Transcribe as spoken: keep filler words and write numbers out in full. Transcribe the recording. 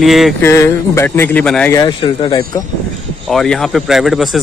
ये एक बैठने के लिए बनाया गया है शेल्टर टाइप का, और यहाँ पे प्राइवेट बसेस।